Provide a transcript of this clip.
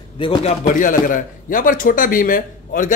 देखो क्या बढ़िया लग रहा है। यहाँ पर छोटा भीम है और।